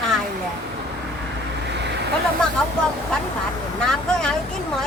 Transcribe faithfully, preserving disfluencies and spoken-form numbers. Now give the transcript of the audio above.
อายแหละ เขาละมาเขาความฝันผ่านน้ำเขาเอากินหมอย.